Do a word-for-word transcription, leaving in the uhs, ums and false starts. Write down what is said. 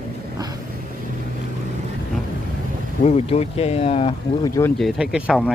Quý cô chú quý cô chú anh chị thấy cái sông này.